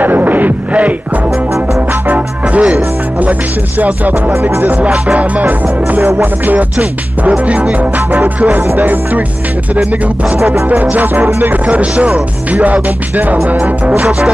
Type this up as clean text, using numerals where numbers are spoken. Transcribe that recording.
Hey. Yeah, I like to send shouts out to my niggas that's locked down, man. Player 1 and player 2, Lil Pee Wee, my little cousin Dave 3, and to that nigga who be smoking fat jumps with a nigga Curtis Sean. We all gonna be down, man. What's up,